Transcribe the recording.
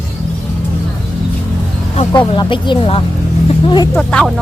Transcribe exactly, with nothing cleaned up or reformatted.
เอากบเหรอไปกินเหรอ ตัวเต่า